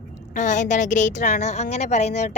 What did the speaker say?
എന്താണ് ഗ്രേറ്റർ ആണ്, അങ്ങനെ പറയുന്ന.